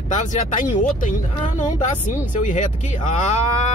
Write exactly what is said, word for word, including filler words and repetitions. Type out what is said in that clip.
Tá, você já tá em outra ainda. Ah, não, dá sim. Se eu ir reto aqui. Ah!